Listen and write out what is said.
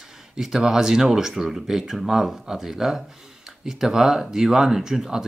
İlk defa hazine oluşturuldu Beytülmal adıyla. İlk defa Divan-ı Cünd.